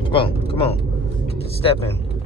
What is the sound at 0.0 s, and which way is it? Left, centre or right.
Vehicle, centre.